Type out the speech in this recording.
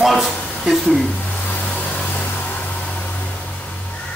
False history.